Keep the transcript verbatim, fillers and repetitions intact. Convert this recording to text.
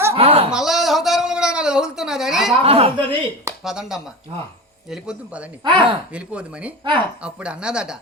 మళ్ళా అవతారంలో కూడా నాకు తగులుతున్నదని పదండమ్మా వెళ్ళిపోద్దాం పదండి వెళ్ళిపోదుమని అప్పుడు అన్నదట.